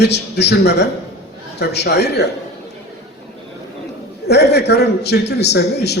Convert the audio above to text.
Hiç düşünmeden, tabii şair ya, evde karın çirkin ise ne işin